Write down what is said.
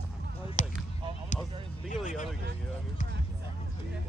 I was like, I was thinking of the other game, you know what I mean?